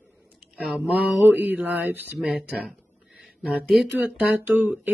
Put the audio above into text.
Our Māhoe Lives Matter. Nā te Atua tātou e.